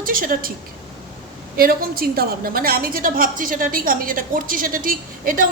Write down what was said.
সেটা ঠিক, এরকম চিন্তা ভাবনা, মানে আমি যেটা ভাবছি সেটা ঠিক, আমি যেটা করছি সেটা ঠিক, এটা।